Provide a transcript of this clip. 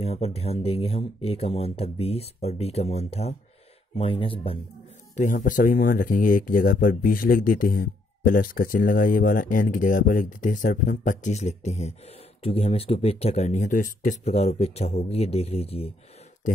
यहाँ पर ध्यान देंगे हम, ए का मान था 20 और डी का मान था -1। तो यहाँ पर सभी मान रखेंगे, एक जगह पर 20 लिख देते हैं, प्लस का चिन्ह लगाइए वाला, एन की जगह पर लिख देते हैं, सर्वप्रथम 25 लिखते हैं, क्योंकि हमें इसकी उपेक्षा करनी है। तो इस किस प्रकार उपेक्षा होगी ये देख लीजिए। तो।